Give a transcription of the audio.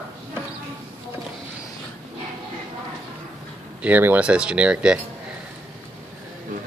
Do you hear me when I say it's generic day?